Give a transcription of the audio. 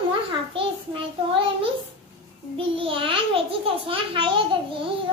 Hafiz. My totem is billion vegetation higher the.